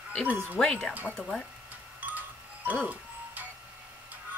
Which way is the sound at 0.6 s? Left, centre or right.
Centre.